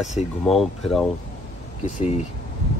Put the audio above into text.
ऐसे घुमाऊँ फिराऊँ किसी।